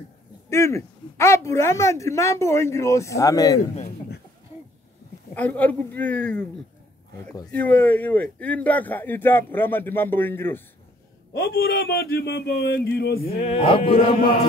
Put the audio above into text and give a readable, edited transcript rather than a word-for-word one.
Imi, Abrahama ndimambo wengirosi. Amen. Ari kupi iwe? Imbaka ita Abrahama ndimambo wengirosi. Abrahama ndimambo wengirosi. Abrahama.